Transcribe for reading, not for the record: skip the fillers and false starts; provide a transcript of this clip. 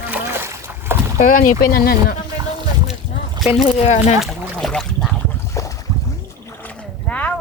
เออ อันนี้เป็นอันนั้นเนาะ เป็นเฮืออันนั้น ดาว